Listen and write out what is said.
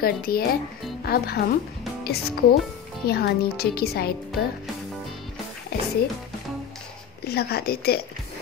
कर दिया है। अब हम इसको यहाँ नीचे की साइड पर ऐसे लगा देते हैं।